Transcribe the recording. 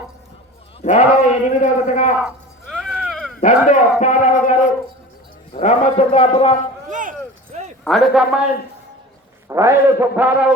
డ్రాలో 8వ జతగా దండు అప్పారావు గారు, రామచంద్రాపురం అడుకమ్మాయి రాయలు సుబ్బారావు.